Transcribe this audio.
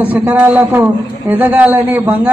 శిఖరాలకు ఎదగాలని బంగారు.